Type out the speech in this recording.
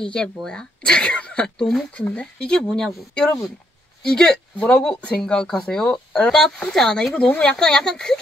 이게 뭐야? 잠깐만. 너무 큰데? 이게 뭐냐고. 여러분, 이게 뭐라고 생각하세요? 나쁘지 않아. 이거 너무 약간 크게.